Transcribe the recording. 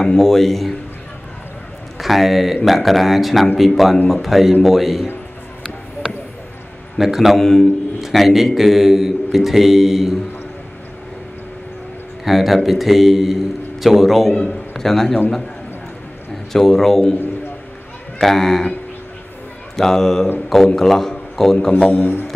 6 ខែមករា ឆ្នាំ2021។ នៅក្នុងថ្ងៃនេះគឺពិធីហៅថាពិធីចូលរោងអញ្ចឹងណាញោមណា ចូលរោងការដល់កូនកន្លោះកូនកំមុំ។